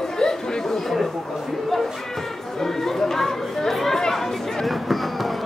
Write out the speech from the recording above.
Tous les coups.